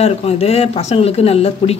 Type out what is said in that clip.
இருக்கும். இது பசங்களுக்கு நல்லா பிடிக்கும்.